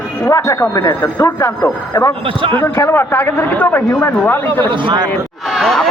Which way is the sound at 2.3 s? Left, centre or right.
Right.